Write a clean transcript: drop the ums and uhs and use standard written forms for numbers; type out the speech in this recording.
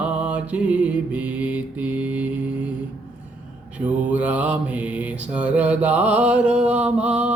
भीती. शूर आम्ही सरदार आम्हा.